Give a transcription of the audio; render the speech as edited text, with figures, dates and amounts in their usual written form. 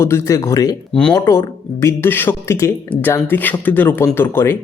পদ্ধতিতে ঘোরে। মোটর বিদ্যুৎ শক্তিকে যান্ত্রিক শক্তিতে রূপান্তর করে।